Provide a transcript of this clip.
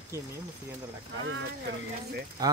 Aquí mismo, siguiendo la calle, no, pero no sé.